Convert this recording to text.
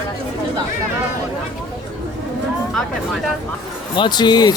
Hyvä. Machi.